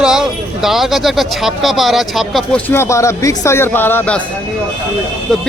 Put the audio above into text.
দাদার কাছে একটা ছাপকা পায়রা, ছাপকা পশ্চিমা পায়রা, বিগ সাইজের পায়রা, ব্যাস। তো।